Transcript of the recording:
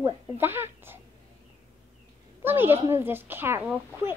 That. Let me just move this cat real quick.